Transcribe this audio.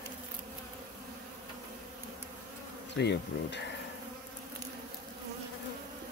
Three of brood.